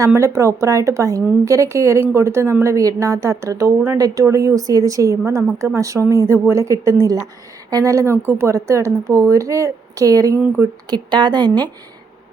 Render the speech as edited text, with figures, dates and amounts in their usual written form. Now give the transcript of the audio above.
നമ്മൾ പ്രോപ്പറായിട്ട് ഭയങ്കര കെയറിങ് കൊടുത്ത് നമ്മൾ വീടിനകത്ത് അത്രത്തോളം ഡെറ്റോൾ യൂസ് ചെയ്ത് ചെയ്യുമ്പോൾ നമുക്ക് മഷ്റൂം ഇതുപോലെ കിട്ടുന്നില്ല. എന്നാലും നമുക്ക് പുറത്ത് കിടന്നപ്പോൾ ഒരു കെയറിങ്ങും കിട്ടാതെ തന്നെ.